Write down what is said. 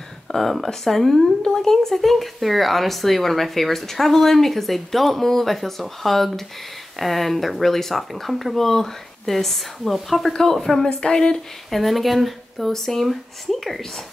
Escend leggings, I think. They're honestly one of my favorites to travel in because they don't move. I feel so hugged and they're really soft and comfortable. This little puffer coat from Missguided, and then again, those same sneakers.